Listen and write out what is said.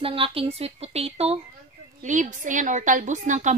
Ng aking sweet potato leaves, ayan, or talbos ng